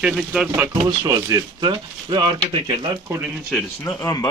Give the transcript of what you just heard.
Tekerlekler takılış vaziyette ve arka tekerler kolinin içerisinde, ön bar.